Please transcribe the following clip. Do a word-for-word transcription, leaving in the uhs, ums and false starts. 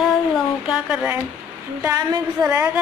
Hello, क्या कर रहे हैं? टाइम में रहेगा।